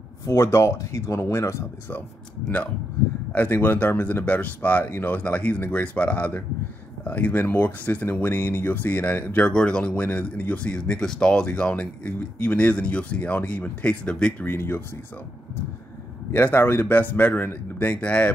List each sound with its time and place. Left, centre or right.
0.2 s speech: left
3.3 s speech: left
14.4 s speech: left
16.3 s speech: left